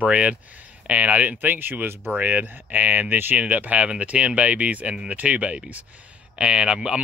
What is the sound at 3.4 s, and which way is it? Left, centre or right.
Speech, right.